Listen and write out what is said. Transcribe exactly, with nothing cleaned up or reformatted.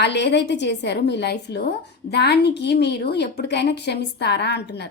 వాళ్ళు ఏదైతే చేశారో మీ లైఫ్లో, దానికి మీరు ఎప్పటికైనా క్షమిస్తారా అంటున్నారు.